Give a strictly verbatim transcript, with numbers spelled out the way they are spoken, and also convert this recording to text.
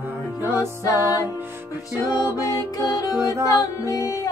Your side, but you'll be good without me.